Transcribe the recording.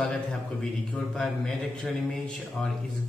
स्वागत है आपको वीडियो की ओर पर। मैं डॉक्टर अनिमेश और इस